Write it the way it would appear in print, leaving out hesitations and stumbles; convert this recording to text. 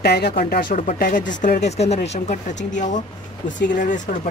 आएगा, कंट्रास्ट का दुपट्टा आएगा। जिस कलर का इसके अंदर रेशम का टचिंग दिया हुआ उसी कलर में इसका दुपट्टा।